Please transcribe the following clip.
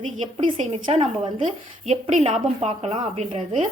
எப்படி சேமித்தா நம்ம வந்து எப்படி லாபம் பார்க்கலாம் அப்படின்றது.